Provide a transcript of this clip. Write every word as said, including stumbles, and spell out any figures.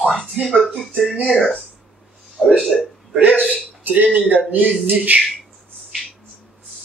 Je treba tudi trenirati. A veste, brez treninga ni nič.